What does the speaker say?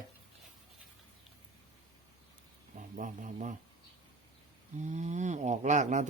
มามามามา ออกรากนะ